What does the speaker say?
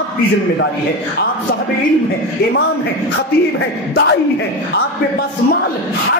आपकी जिम्मेदारी है। आप साहिब इल्म हैं, इमाम हैं, खतीब हैं, दाई हैं, आपके पास माल हर।